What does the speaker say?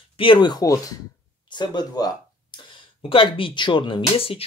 Первый ход cb2. Ну как бить черным? Если